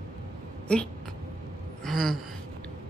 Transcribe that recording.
เอ้ย